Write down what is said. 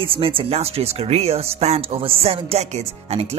Smith's illustrious career spanned over 7 decades and included